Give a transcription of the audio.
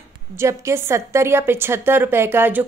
जबकि 70 या 75 रुपए का जो